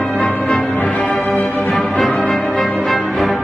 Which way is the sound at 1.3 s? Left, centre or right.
Left.